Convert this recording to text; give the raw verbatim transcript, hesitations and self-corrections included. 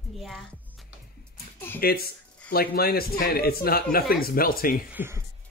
Yeah. It's like minus ten. It's not, nothing's melting.